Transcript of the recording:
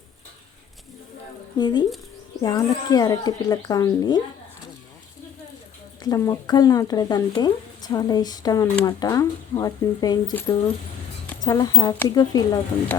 ఇది యాలక్కి అరటి పిలక అండి. ఇట్లా మొక్కలు నాటడంటే చాలా ఇష్టం అన్నమాట. వాటిని పెంచుతూ చాలా హ్యాపీగా ఫీల్ అవుతుంటాను.